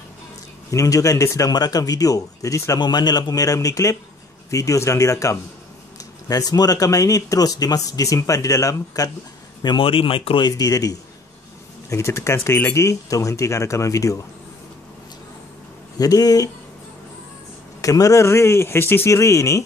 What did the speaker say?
Ini menunjukkan dia sedang merakam video. Jadi selama mana lampu merah ini kelip, video sedang dirakam. Dan semua rakaman ini terus disimpan di dalam kad memori micro SD tadi. Dan kita tekan sekali lagi untuk menghentikan rakaman video. Jadi kamera Ray, HTC Ray ini.